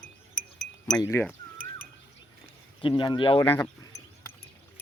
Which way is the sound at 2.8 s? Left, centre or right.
Left.